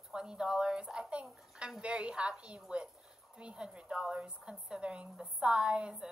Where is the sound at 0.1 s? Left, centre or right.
Centre.